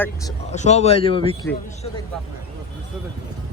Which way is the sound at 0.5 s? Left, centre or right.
Left.